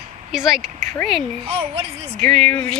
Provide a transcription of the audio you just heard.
He's like, cringe. Oh, what is this? Grooved.